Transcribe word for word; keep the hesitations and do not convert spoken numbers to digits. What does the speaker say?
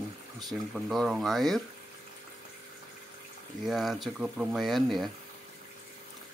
Mesin pendorong air ya, cukup lumayan ya.